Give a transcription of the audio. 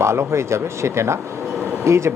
ভালো হয়ে যাবে সেটা না। এই যে।